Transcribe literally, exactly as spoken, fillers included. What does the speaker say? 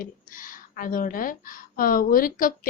அதோட ஒரு கப்.